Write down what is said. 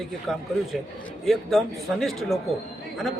તરીકે કામ કર્યું છે. એકદમ સનિષ્ઠ લોકો અને.